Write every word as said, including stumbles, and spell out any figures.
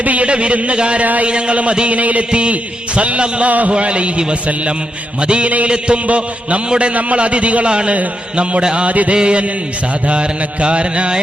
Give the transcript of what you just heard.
നബിയുടെ വിരുന്നുകാരായി ഞങ്ങൾ മദീനയിലെത്തി സല്ലല്ലാഹു അലൈഹി വസല്ലം. മദീനയിലെത്തുമ്പോ നമ്മുടെ നമ്മൾ അതിഥികളാണ്. നമ്മുടെ ആതിഥേയൻ സാധാരണക്കാരനായ.